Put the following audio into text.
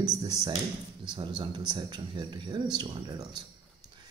This side, this horizontal side from here to here is 200 also.